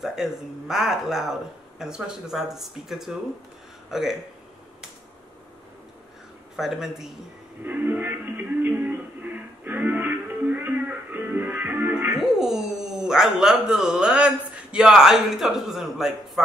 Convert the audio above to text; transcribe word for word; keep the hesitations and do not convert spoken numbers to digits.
That is mad loud, and especially because I have the speaker too. Okay. Vitamin D. Ooh, I love the looks. Y'all, I really thought this was in like five.